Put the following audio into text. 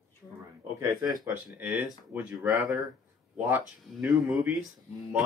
Sure. Right. Okay, today's question is, would you rather watch new movies